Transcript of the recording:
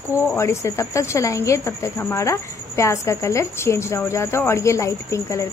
को और इसे तब तक चलाएंगे तब तक हमारा प्याज का कलर चेंज ना हो जाता और ये light pink colour.